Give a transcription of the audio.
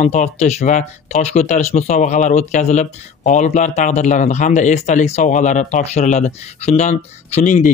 Tortish va tosh ko'tarish musobaqalari o'tkazilib, g'oliblar taqdirlanadi hamda esdalik sovg'alari topshiriladi. Shuningdek.